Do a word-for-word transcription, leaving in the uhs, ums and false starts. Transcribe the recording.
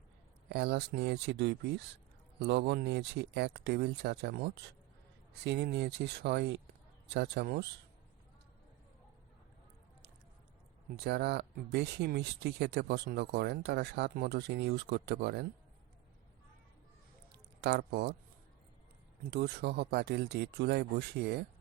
এলাচ নিয়েছি দুই পিস, লবণ নিয়েছি এক টেবিল চা চামচ, চিনি নিয়েছি ছয় চা চামচ। যারা বেশি মিষ্টি খেতে পছন্দ করেন তারা স্বাদ মতো চিনি ইউজ করতে পারেন। তারপর দুধসহ পাতিলটি চুলায় বসিয়ে।